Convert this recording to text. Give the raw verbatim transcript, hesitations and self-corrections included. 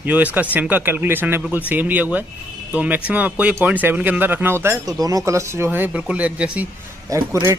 जो इसका सिम का कैलकुलेशन है बिल्कुल सेम लिया हुआ है। तो मैक्सिमम आपको ये पॉइंट सेवन के अंदर रखना होता है। तो दोनों क्लच जो है बिल्कुल एक जैसी एक्यूरेट।